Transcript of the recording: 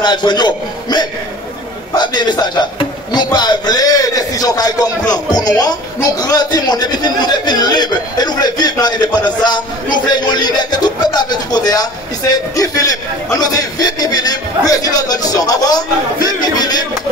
Al jwenn yo. Men, pa bliye mesaj la. Nou pa vle desizyon CARICOM pran pou nou an. Nou gran timoun, depi nou te fin lib e nou vle viv nan endepandans la, nou vle yon lidè ke tout pèp la vle tout kote a, ki se Guy Philippe. An nou di viv Guy Philippe, prezidan tranzisyon. Ankò, viv Guy Philippe.